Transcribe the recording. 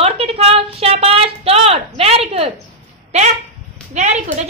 दौड़ के दिखाओ, शाबाश, दौड़, very good, back, very good.